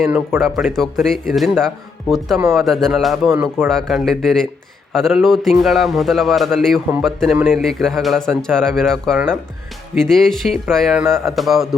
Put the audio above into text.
ಕೂಡ ಪಡಿತು ಹೋಗ್ತೀರಿ. ಇದರಿಂದ ಉತ್ತಮವಾದ ಧನಲಾಭವನ್ನು ಕೂಡ ಕಾಣಲಿದ್ದೀರಿ. ಅದರಲ್ಲೂ ತಿಂಗಳ ಮೊದಲ ವಾರದಲ್ಲಿ 9ನೇ ಮನೆಯಲ್ಲಿ ಗ್ರಹಗಳ ಸಂಚಾರವಿರೋ ಕಾರಣ ವಿದೇಶಿ ಪ್ರಯಾಣ ಅಥವಾ.